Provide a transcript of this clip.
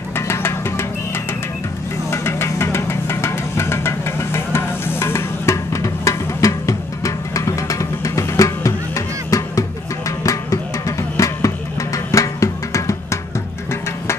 (no speech)